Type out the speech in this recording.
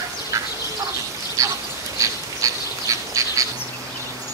(no speech)